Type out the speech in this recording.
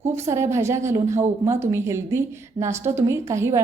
खूप साऱ्या भाज्या घालून हा उपमा तुम्ही हेल्दी नाश्ता तुम्ही काही वेळा.